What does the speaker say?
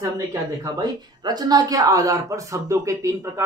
हमने क्या देखा भाई, रचना के आधार पर शब्दों के तीन प्रकार।